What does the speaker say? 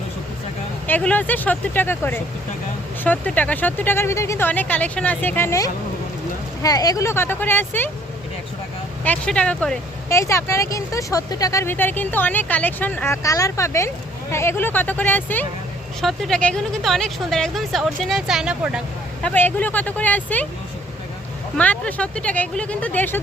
70 টাকা। এগুলো হচ্ছে 70 টাকা করে। 70 টাকা। 70 টাকা। 70 টাকার ভিতরে কিন্তু অনেক কালেকশন আছে এখানে। হ্যাঁ, এগুলো কত করে আছে? এটা 100 টাকা। 100 টাকা করে। এই যে আপনারা কিন্তু 70 টাকার ভিতরে কিন্তু অনেক কালেকশন কালার পাবেন। হ্যাঁ, এগুলো কত করে আছে? 70 টাকা। এগুলো কিন্তু অনেক সুন্দর, একদম original China product. তারপর এগুলো কত করে আছে? মাত্র 70 টাকা। এগুলো কিন্তু 150।